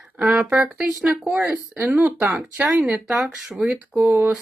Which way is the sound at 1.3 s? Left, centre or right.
Right.